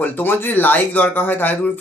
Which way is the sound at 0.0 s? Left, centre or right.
Left.